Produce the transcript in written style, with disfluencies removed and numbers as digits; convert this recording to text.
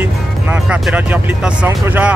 Na carteira de habilitação que eu já